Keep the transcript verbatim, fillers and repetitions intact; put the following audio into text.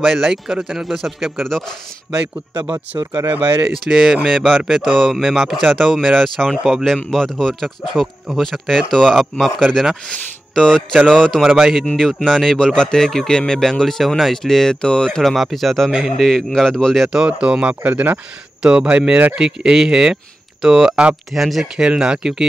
भाई लाइक करो, चैनल को सब्सक्राइब कर दो। भाई कुत्ता बहुत शोर कर रहा है बाहर, इसलिए मैं बाहर पे, तो मैं माफ़ी चाहता हूँ, मेरा साउंड प्रॉब्लम बहुत हो सक, हो, हो सकता है, तो आप माफ़ कर देना। तो चलो, तुम्हारा भाई हिंदी उतना नहीं बोल पाते हैं क्योंकि मैं बंगाली से हूँ ना, इसलिए तो थोड़ा माफ़ी चाहता हूँ, मैं हिंदी गलत बोल दिया तो तो माफ़ कर देना। तो भाई मेरा ट्रिक यही है, तो आप ध्यान से खेलना क्योंकि।